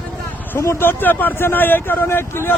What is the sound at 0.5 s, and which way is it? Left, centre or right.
Speech, left.